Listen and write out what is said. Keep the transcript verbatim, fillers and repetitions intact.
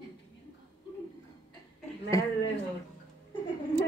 Mellőhök.